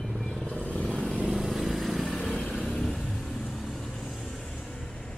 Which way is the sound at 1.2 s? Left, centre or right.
Centre.